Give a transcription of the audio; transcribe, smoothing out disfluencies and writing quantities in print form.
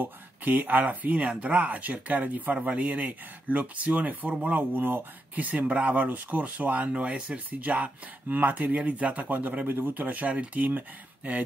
Che alla fine andrà a cercare di far valere l'opzione Formula 1 che sembrava lo scorso anno essersi già materializzata quando avrebbe dovuto lasciare il team.